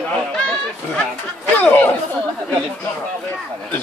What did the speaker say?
Get off.